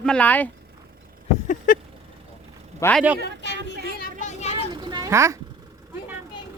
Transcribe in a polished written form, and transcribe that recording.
มันหลาย ไปเดี๋ยว ฮะ